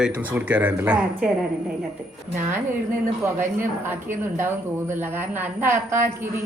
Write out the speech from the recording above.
Items കൂടി കയറാനുണ്ടല്ലേ? ചേരാനുണ്ട് അതിനകത്ത്. ഞാൻ ഇരുന്ന് പുകഞ്ഞ് ബാക്കിയൊന്നും ഉണ്ടാവും തോന്നുന്നില്ല. കാരണം അന്റെ അകത്താക്കി.